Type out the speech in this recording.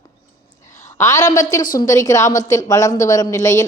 ஆரம்பத்தில் சுந்தரி கிராமத்தில் வளர்ந்து வரும் நிலையில்.